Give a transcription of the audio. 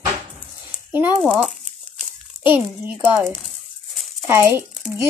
You know what? In you go. Okay, you.